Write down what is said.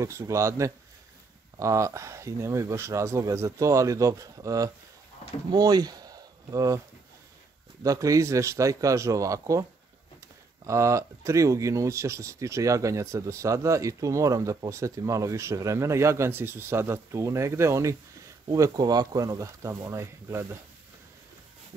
Su gladne, a i nemaju baš razloga za to, ali dobro. Moj, dakle, izveštaj kaže ovako: tri uginuća što se tiče jaganjaca do sada i tu moram da posvetim malo više vremena. Jaganjci su sada tu negde, oni uvek ovako, eno ga tamo onaj gleda.